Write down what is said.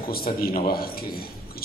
Kostadinova, che qui